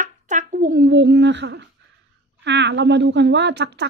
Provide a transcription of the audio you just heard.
จักวงวงนะคะ เรามาดูกันว่าจักจัก